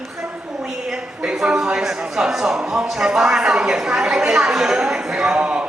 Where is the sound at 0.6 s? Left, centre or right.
Centre.